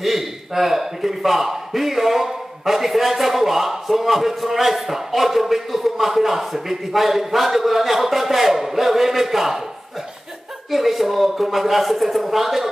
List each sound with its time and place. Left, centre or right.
0.0 s a man's voice: centre
10.7 s speech: centre